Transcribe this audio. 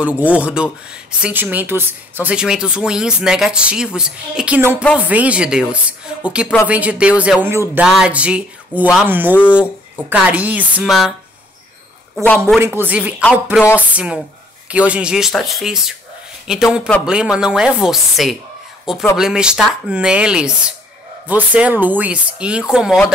Olho gordo, são sentimentos ruins, negativos e que não provêm de Deus. O que provém de Deus é a humildade, o amor, o carisma, o amor inclusive ao próximo, que hoje em dia está difícil. Então o problema não é você, o problema está neles. Você é luz e incomoda.